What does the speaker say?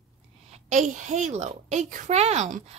A halo, a crown.